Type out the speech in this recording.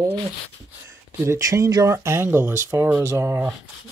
Did it change our angle as far as our